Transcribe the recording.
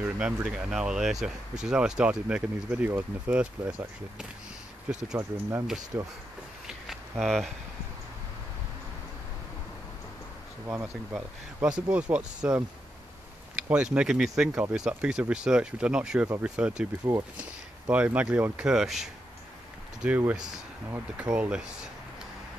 Remembering it an hour later, which is how I started making these videos in the first place, actually, just to try to remember stuff. So why am I thinking about that? Well, I suppose what it's making me think of is that piece of research, which I'm not sure if I've referred to before, by Maglio and Kirsch, to do with, what do they call this?